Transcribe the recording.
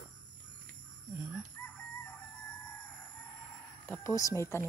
Tapos may tanim.